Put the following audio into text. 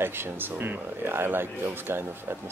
Action. So yeah, I like those kind of atmosphere.